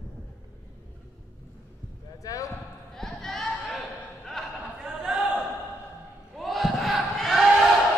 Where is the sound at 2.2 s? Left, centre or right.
Left.